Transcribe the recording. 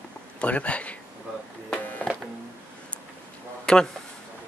Put it back. Come on.